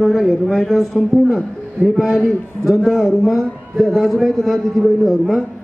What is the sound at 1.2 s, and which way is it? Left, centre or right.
A man's voice, centre.